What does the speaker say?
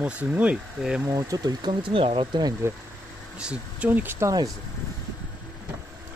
もうすごい、もうちょっと1ヶ月ぐらい洗ってないんで、非常に汚いです。